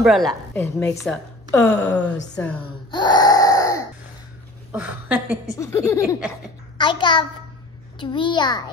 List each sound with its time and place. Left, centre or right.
0.0 s a woman's voice: centre
2.9 s a sound: centre
4.7 s a woman's voice: centre
5.6 s a child's voice: centre